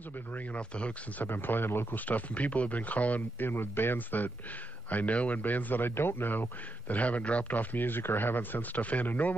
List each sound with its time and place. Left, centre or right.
0.5 s speech: centre
1.3 s speech: left
2.0 s speech: left